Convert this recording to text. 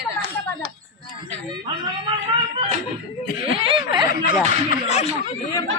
যা।